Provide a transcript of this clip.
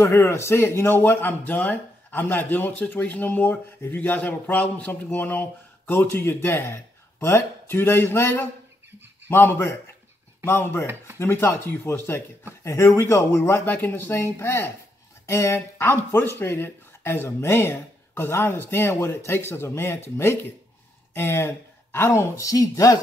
Hear her say it. You know what? I'm done. I'm not dealing with the situation no more. If you guys have a problem, something going on, go to your dad. But 2 days later, Mama Bear, Mama Bear, let me talk to you for a second. And here we go. We're right back in the same path. And I'm frustrated as a man because I understand what it takes as a man to make it. And she does.